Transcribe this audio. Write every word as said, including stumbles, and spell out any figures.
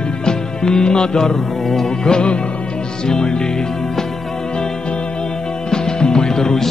на дорогах земли. Мы друзья.